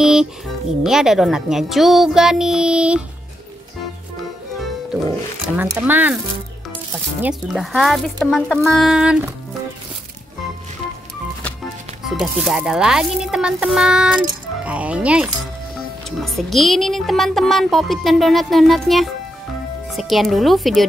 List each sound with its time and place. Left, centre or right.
0.0 s music: centre
0.8 s speech: centre
5.6 s speech: centre
7.2 s speech: centre
12.0 s speech: centre